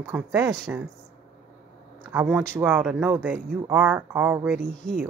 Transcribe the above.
Confessions, I want you all to know that you are already healed.